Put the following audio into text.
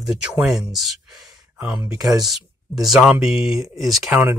The twins, because the zombie is counted.